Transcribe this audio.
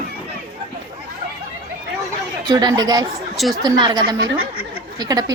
చూడండి గైస్, చూస్తున్నారు కదా మీరు ఇక్కడ.